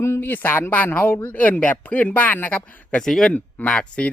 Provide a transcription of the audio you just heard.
อีสานบ้านเฮาเอิ้นแบบพื้นบ้านนะครับ ก็สิเอิ้นหมากสี